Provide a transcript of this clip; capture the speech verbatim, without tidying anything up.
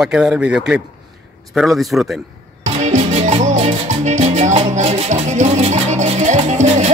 Va a quedar el videoclip. Espero lo disfruten. Llegó la organización S.